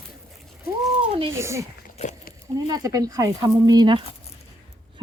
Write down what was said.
โอ้นี่อีกนี่ อันนี้น่าจะเป็นไข่คาโมมีนะ